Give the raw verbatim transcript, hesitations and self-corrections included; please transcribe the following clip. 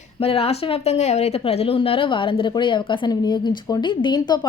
మరి రాష్ట్ర వ్యాప్తంగా ఎవరైతే ప్రజలు ఉన్నారో వారందరూ కూడా ఈ అవకాశాన్ని వినియోగించుకోండి. దీంతో.